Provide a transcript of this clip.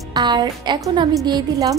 আর এখন আমি দিয়ে দিলাম।